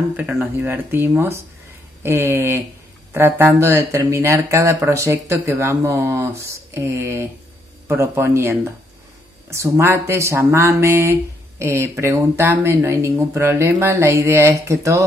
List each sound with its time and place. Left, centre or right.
0.6 s speech: right